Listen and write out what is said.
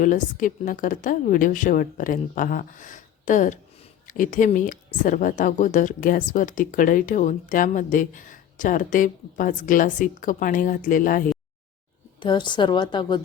व्हिडिओला स्किप न करता व्हिडिओ शेवटपर्यंत पहा. तर इथे मी सर्वात अगोदर गॅसवरती कढई ठेवून त्यामध्ये 4 ते 5 ग्लास इतकं पाणी घातलेलं आहे. तर सर्वात अगोदर.